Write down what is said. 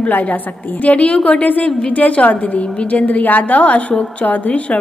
बुलाई जा सकती है। जेडीयू कोटे से विजय चौधरी, विजेंद्र यादव, अशोक चौधरी,